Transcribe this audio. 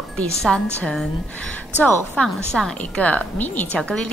第三层就放上一个迷你巧克力。